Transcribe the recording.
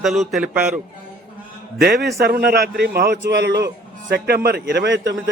తెలిపారు. దేవి శరన్నవరాత్రి మహోత్సవాలలో సెప్టెంబర్ 29.